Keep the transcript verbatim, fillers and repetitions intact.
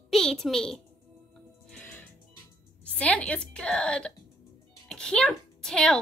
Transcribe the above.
Beat me. Sandy is good. I can't tell.